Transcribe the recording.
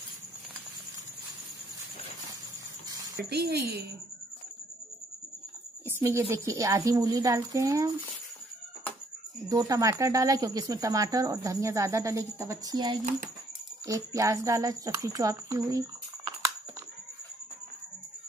है ये। इसमें ये देखिए आधी मूली डालते हैं, 2 टमाटर डाला क्योंकि इसमें टमाटर और धनिया ज़्यादा डलेगी तब अच्छी आएगी। एक प्याज डाला चफी चॉप की हुई।